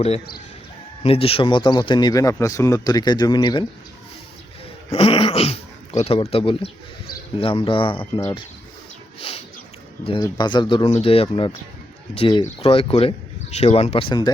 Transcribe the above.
করে নিজস্ব মতামতে নেবেন, আপনার সুন্নত তরিকায় জমি নেবেন। কথাবার্তা বলে যে আমরা আপনার যে বাজার দর অনুযায়ী আপনার যে ক্রয় করে সে 1% দেয়।